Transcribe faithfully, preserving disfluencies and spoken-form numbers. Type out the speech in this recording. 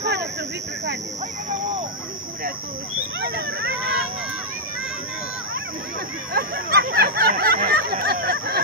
Nuestro grito sale. Cura todo esto.